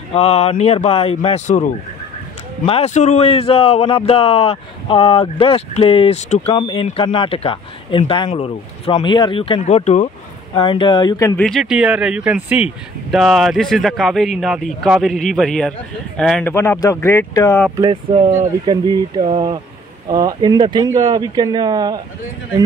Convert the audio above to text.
Nearby Mysuru. Mysuru is one of the best place to come in Karnataka, in Bangalore. From here you can go to and you can visit here. You can see this is the Kaveri Nadi, Kaveri River here, and one of the great place we can be in the thing we can.